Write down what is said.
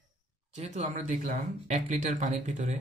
যেহেতু আমরা দেখলাম 1 লিটার পানির ভিতরে